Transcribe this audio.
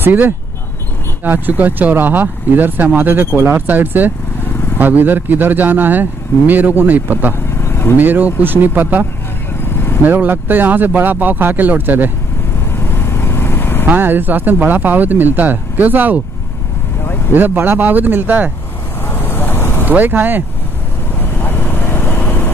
सीधे आ चुका चौराहा। इधर से हम आते थे कोलार साइड से, अब इधर किधर जाना है मेरे को नहीं पता, मेरे को कुछ नहीं पता। मेरे को लगता है यहाँ से बड़ा पाव खा के लौट चले। हाँ यार इस रास्ते में बड़ा पाव भी तो मिलता है, क्यों साहब? इधर बड़ा पाव भी तो मिलता है, तो वही खाएं।